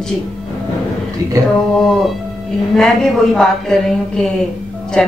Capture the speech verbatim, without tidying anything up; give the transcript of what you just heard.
जी। ठीक है। तो मैं भी वही बात कर रही हूँ कि।